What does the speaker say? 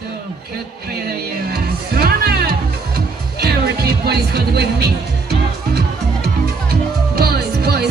¿Qué pedo llevas? Every people is hot with me. Boys, boys.